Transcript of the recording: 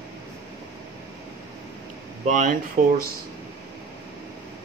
Buoyant force.